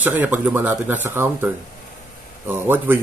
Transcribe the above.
Sa kanya pag lumalapit na sa counter. Oh, what will